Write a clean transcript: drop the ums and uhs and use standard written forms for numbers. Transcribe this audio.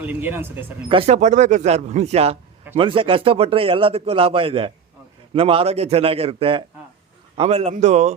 ನಿಮ್ಗೆ ಏನು ಅನ್ಸುತ್ತೆ ಸರ್ ನಿಮ್ಗೆ? ಕಷ್ಟಪಡಬೇಕು ಸರ್. ಮನುಷ್ಯ ಕಷ್ಟಪಟ್ಟರೆ ಎಲ್ಲದಕ್ಕೂ ಲಾಭ ಇದೆ. ನಮ್ಮ ಆರೋಗ್ಯ ಚೆನ್ನಾಗಿರುತ್ತೆ. ಆಮೇಲೆ ನಮ್ಮದು.